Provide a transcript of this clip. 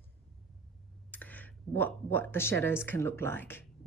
What the shadows can look like.